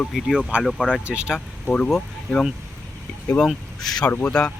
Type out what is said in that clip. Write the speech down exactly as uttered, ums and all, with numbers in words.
Video ভালো করার চেষ্টা করব এবং এবং সর্বদা।